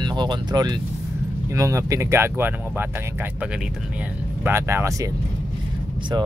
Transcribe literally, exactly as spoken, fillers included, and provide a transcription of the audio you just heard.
Makokontrol yung mga pinaggagawa ng mga batang yan kahit pagalitan mo yan. Bata kasi yan. So,